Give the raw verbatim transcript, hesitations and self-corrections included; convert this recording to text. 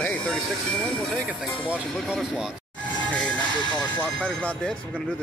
Hey, thirty-six is the win. We'll take it. Thanks for watching Blue Collar Slots. Hey, now Blue Collar Slots. Battery's about dead, so we're going to do the